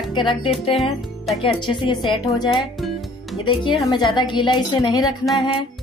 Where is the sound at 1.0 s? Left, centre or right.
Centre.